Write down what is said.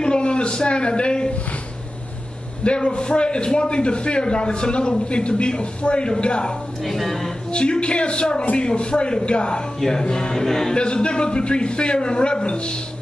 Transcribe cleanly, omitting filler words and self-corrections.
People don't understand that they're afraid. It's one thing to fear God. It's another thing to be afraid of God. Amen. So you can't serve him being afraid of God. Yeah. Amen. There's a difference between fear and reverence.